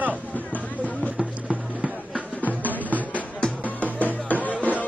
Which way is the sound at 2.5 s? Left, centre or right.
Right.